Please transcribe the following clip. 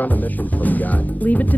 On a mission from God. Leave it to